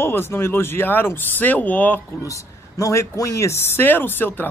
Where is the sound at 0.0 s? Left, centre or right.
Left.